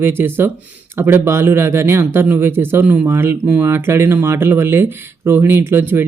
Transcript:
చేసావు. అప్పుడే బాలు రాగానే అంతా నువ్వే చేసావు, నువ్వు మాట్లాడిన మాటల వల్లే రోహిణి ఇంట్లోంచి.